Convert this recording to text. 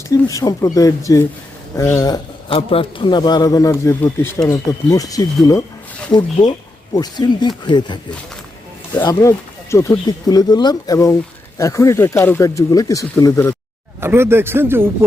মুসলিম সম্প্রদায়ের যে প্রার্থনা বা আরাধনার যে প্রতিষ্ঠান অর্থাৎ মসজিদগুলো পূর্ব পশ্চিম দিক হয়ে থাকে। আমরা চতুর্দিক তুলে ধরলাম এবং এখন এটা কারুকার্যগুলো কিছু তুলে ধরা। আপনারা দেখছেন যে উপর।